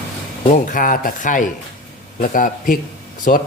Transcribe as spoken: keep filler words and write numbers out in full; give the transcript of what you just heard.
ลงข่าตะไคร้ แล้วก็พริกสด